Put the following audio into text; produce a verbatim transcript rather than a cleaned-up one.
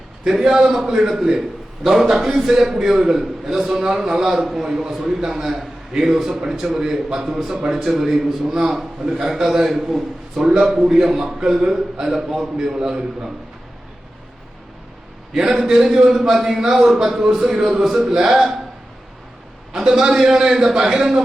தெரியாத மக்களிடத்திலே, அதாவது தக்லீத் செய்யக்கூடியவர்கள் எதை சொன்னாலும் நல்லா இருக்கும், இவங்க சொல்லிட்டாங்க, ஏழு வருஷம் படிச்சவர், பத்து வருஷம் படிச்சவர், இவங்க சொன்னா வந்து கரெக்டா தான் இருக்கும் சொல்லக்கூடிய மக்கள்கள் அதுல போகக்கூடியவர்களாக இருக்கிறாங்க. எனக்கு தெரிஞ்சு வந்து பாத்தீங்கன்னா ஒரு பத்து வருஷம் இருபது வருஷத்துல அந்த மாதிரியான இந்த பகிரங்க.